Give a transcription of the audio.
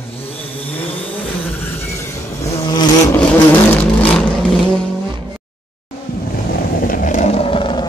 (no speech)